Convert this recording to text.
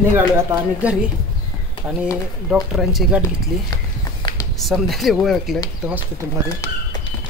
निघालो आता आम्ही घरी आणि डॉक्टरांची गाठ घेतली, समजायला ओळखलं इथं हॉस्पिटलमध्ये.